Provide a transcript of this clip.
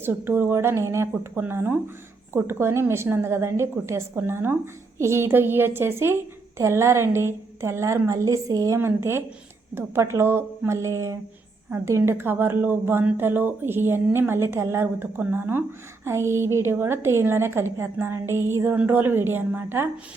చుట్టూరు కూడా నేనే కుట్టుకున్నాను. కుట్టుకొని మిషన్ ఉంది కదండి, కుట్టేసుకున్నాను. ఇది వచ్చేసి తెల్లారండి. తెల్లారి మళ్ళీ సేమ్ అంతే దుప్పట్లు, మళ్ళీ దిండు కవర్లు, బొంతలు ఇవన్నీ మళ్ళీ తెల్లారి ఉతుక్కున్నాను. ఈ వీడియో కూడా దీనిలోనే కలిపేస్తున్నానండి. ఇది 2 రోజుల వీడియో అనమాట.